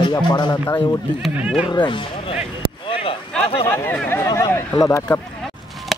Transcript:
சரியா படலை, தரையை ஓட்டி ஒரு ரன். நல்ல பேக்கப்.